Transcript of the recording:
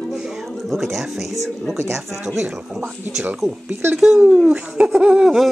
Look at that face. Look at that face.